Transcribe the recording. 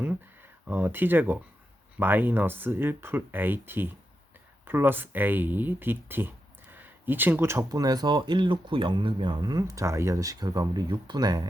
T제곱 마이너스 1 플 at 플러스 a dt. 이 친구 적분해서 1 넣고 0 넣으면 자, 이 아저씨 결과물이 6분의.